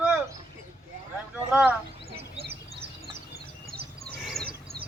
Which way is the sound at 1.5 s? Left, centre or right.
Centre.